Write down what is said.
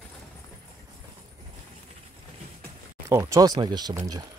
O, czosnek jeszcze będzie.